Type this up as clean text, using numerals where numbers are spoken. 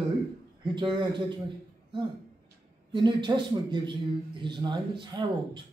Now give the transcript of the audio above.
Who turned around and said to me, no, your New Testament gives you his name, it's Harold.